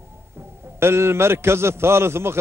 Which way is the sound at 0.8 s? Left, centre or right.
Right.